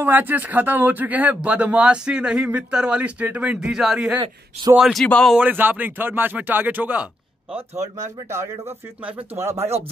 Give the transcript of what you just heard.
Matches खत्म हो चुके हैं, बदमाशी नहीं मित्र वाली स्टेटमेंट दी जा रही है। सोल्ची बाबा, what is happening? Third match में टारगेट होगा और थर्ड मैच में टारगेट होगा, फिफ्थ मैच में तुम्हारा भाई।